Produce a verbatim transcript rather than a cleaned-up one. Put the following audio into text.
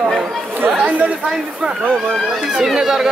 Signature.